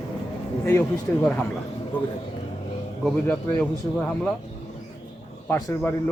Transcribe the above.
এই অফিসটার উপর হামলা, গভীর রাত্রে এই অফিসের উপর হামলা। পাশের বাড়ির।